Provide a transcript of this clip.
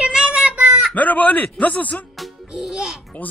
Merhaba. Merhaba Ali, nasılsın? İyi. O